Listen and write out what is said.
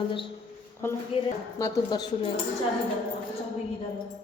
খোলো, মাতুব্বার শুরু হয়ে গেছে। চাবি দাও, চাবি।